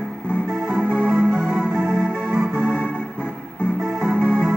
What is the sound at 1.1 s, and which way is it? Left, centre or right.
Music, centre.